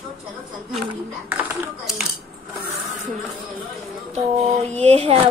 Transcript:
तो ये है।